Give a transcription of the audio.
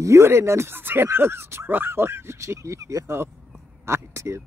You didn't understand astrology, yo. I did.